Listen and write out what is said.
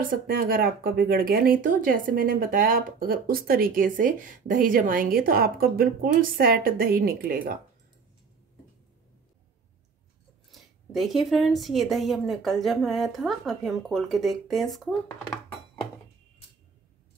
कर सकते हैं अगर आपका बिगड़ गया, नहीं तो जैसे मैंने बताया आप अगर उस तरीके से दही जमाएंगे तो आपका बिल्कुल सेट दही निकलेगा। देखिए फ्रेंड्स, ये दही हमने कल जमाया था, अभी हम खोल के देखते हैं इसको।